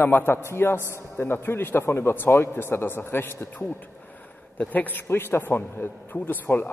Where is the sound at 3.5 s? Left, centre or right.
Left.